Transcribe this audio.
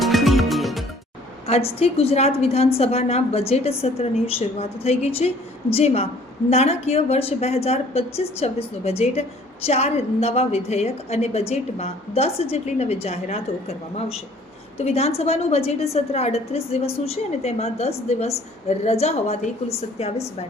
આજથી ગુજરાત વિધાનસભાના બજેટ સત્રની શરૂઆત થઈ ગઈ છે, જેમાં નાણાકીય વર્ષ 2025-26નું બજેટ, ચાર નવા વિધેયક અને બજેટમાં 10 જેટલી નવી જાહેરાતો કરવામાં આવશે. તો વિધાનસભાનું બજેટ સત્ર 38 દિવસનું છે અને તેમાં 10 દિવસ રજા હોવાથી કુલ 27 બેઠક.